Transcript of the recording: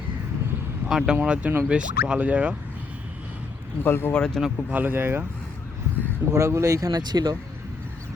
আড্ডা মারার জন্য বেশ ভালো জায়গা, গল্প করার জন্য খুব ভালো জায়গা। ঘোড়াগুলো এইখানে ছিল।